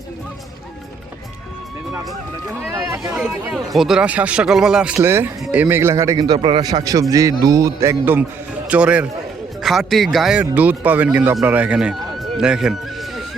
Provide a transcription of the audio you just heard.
বন্ধুরা, সাত সকালবেলা আসলে এই মেঘনাঘাটে কিন্তু আপনারা শাকসবজি, দুধ, একদম চরের খাঁটি গায়ের দুধ পাবেন কিন্তু আপনারা এখানে। দেখেন।